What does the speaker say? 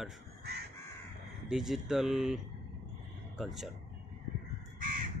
Digital culture.